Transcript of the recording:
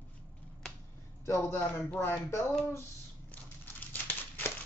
Double diamond Brian Bellows.